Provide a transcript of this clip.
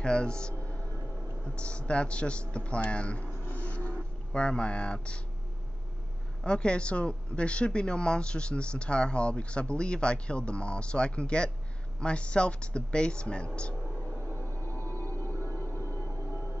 Because that's just the plan. Where am I at? Okay, so there should be no monsters in this entire hall because I believe I killed them all, so I can get myself to the basement.